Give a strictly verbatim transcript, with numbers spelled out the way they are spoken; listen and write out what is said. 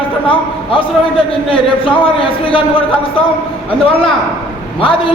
చేస్తున్నాం. అవసరమైతే దీన్ని రేపు సోమవారం ఎస్పీ గారిని కూడా కలుస్తాం. అందువలన మాది.